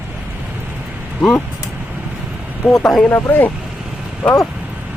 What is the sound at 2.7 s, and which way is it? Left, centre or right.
Speech, centre.